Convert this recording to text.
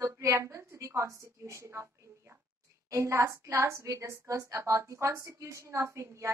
The Preamble to the Constitution of India. In last class, we discussed about the Constitution of India.